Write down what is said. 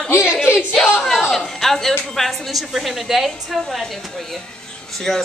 Yeah, Keisha! I was able to provide a solution for him today. Tell him what I did for you. She got a